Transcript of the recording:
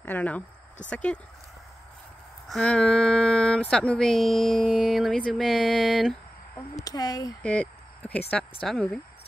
I don't know. Just a second. Stop moving. Let me zoom in. Okay. Okay, stop moving.